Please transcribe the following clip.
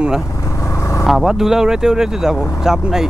আমরা আবার ধুলা উড়াইতে উড়াইতে যাবো, চাপ নাই।